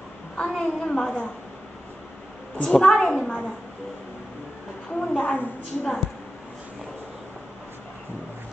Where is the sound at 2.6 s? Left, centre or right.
Centre.